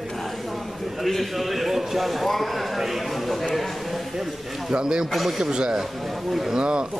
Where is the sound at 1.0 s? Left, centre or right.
Centre.